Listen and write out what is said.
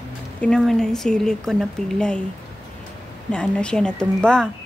Tingnan mo na yung sili ko na pilay. Na ano siya, natumba.